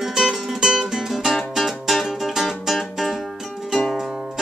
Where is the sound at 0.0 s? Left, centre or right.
Centre.